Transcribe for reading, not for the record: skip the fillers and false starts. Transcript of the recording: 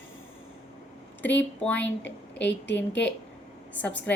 3.18K subscribe.